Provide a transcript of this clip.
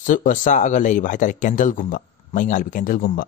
ꯆꯥꯛꯑꯒ ꯂꯩꯔꯤꯕ ꯍꯥꯏꯇꯥꯔꯦ, ꯀꯦꯟꯗꯜꯒꯨꯝꯕ, ꯃꯩ ꯉꯥꯜꯂꯤꯕ ꯀꯦꯟꯗꯜꯒꯨꯝꯕ।